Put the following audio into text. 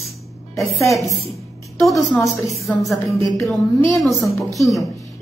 Percebe-se que todos nós precisamos aprender pelo menos um pouquinho?